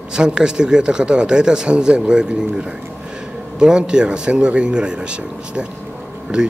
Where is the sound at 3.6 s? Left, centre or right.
Centre.